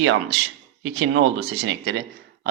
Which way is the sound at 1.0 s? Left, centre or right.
Right.